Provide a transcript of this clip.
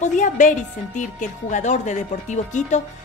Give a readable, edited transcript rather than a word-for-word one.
Podía ver y sentir que el jugador de Deportivo Quito